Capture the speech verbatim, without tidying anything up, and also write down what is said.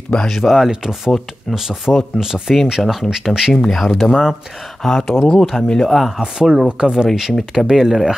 בהשוואה לתרופות נוספות, נוספים שאנחנו משתמשים להרדמה. ההתעוררות המלאה, ה-full recovery שמתקבל.